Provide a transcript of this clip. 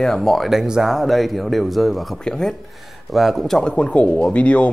Nên là mọi đánh giá ở đây thì nó đều rơi vào khập khiễng hết. Và cũng trong cái khuôn khổ video.